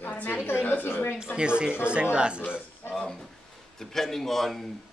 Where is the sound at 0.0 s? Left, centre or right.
Left.